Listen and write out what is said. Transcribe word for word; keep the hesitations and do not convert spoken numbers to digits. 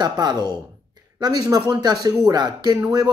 Tapado. La misma fuente asegura que el nuevo